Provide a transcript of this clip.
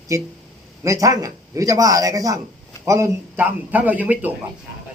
จิตในช่างอ่ะ หรือจะว่าอะไรก็ช่างเพราะเราจำถ้าเรายังไม่จบอ่ะ